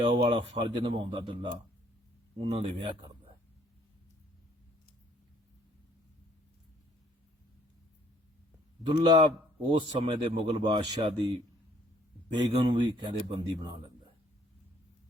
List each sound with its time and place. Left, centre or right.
0.0 s a man's voice: right
8.9 s a man's voice: right
12.3 s a man's voice: centre